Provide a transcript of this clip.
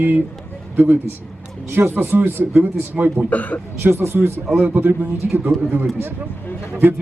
І дивитися. Що стосується дивитись в майбутнє, що стосується, але потрібно не тільки дивитися.